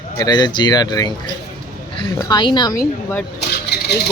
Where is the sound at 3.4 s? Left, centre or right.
Left.